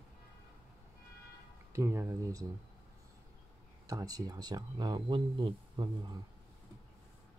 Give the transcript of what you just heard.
定压下进行大气压下，那温度那么。